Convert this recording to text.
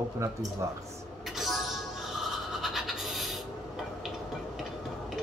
Open up these locks.